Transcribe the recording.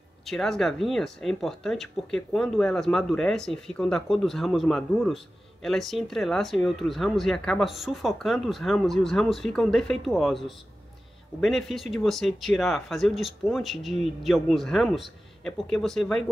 Tirar as gavinhas é importante porque quando elas amadurecem, ficam da cor dos ramos maduros, elas se entrelaçam em outros ramos e acabam sufocando os ramos e os ramos ficam defeituosos. O benefício de você tirar, fazer o desponte de alguns ramos, é porque você vai